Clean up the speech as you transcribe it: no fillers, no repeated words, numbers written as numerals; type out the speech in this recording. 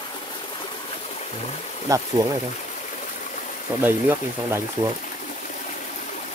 Đó, đạp xuống này thôi. Cho đầy nước đi xong đánh xuống.